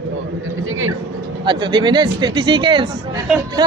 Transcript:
30 seconds. At 30 minutes, 30 seconds.